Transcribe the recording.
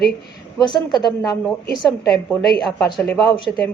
વસંત કદમ નામનો ઈસમ ટેમ્પો લઈ આ પાર્સલ લેવા આવશે તેમ.